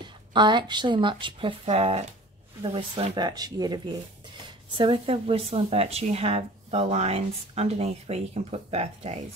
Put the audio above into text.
I actually much prefer the Whistle and Birch Year to View. So with the Whistle and Birch, you have the lines underneath where you can put birthdays.